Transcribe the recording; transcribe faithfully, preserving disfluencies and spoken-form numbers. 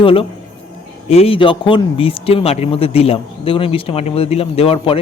হলো, এই যখন বীজটি আমি মাটির মধ্যে দিলাম, দেখুন আমি বীজটা মাটির মধ্যে দিলাম, দেওয়ার পরে।